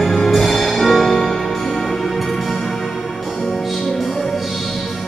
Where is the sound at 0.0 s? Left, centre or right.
Centre.